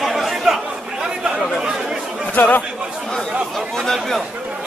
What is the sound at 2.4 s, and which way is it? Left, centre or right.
Chatter, left.